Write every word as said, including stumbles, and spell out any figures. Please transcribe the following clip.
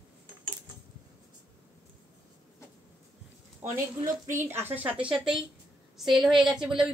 অনেকগুলো প্রিন্ট আসার সাথে সাথেই সেল হয়ে গেছে বলে আমি।